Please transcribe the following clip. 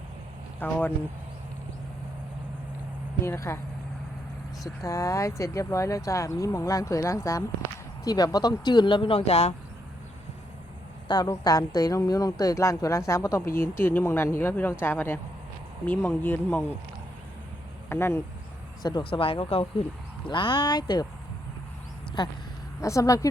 เอาอัน นี่แหละค่ะ สุดท้ายเสร็จเรียบร้อยแล้วจ้า มีหม่องล้างถ้วยล้างชามที่แบบบ่ต้องจื้นแล้วพี่น้องจ้า เต้าลูกตาลเตยน้องมิ้วน้องเตยล้างถ้วยล้างชามบ่ต้องไปยืนจื้นอยู่หม่องนั้นอีกแล้วพี่น้องจ้า บัดเนี่ย มีหม่องยืนหม่องอันนั้นสะดวกสบายกว่าเก่าขึ้นหลายเติบค่ะ สำหรับคลิป